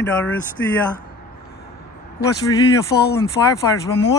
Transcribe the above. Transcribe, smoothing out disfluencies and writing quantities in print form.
Daughter, it's the West Virginia Fallen Firefighters Memorial.